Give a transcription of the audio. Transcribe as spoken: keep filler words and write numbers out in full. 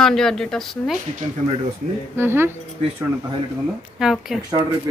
Georgette వస్తుంది. Sequence embroidery వస్తుంది. Piece చూడండి ఎంత హైలైట్ ఉందో. Okay. Extra.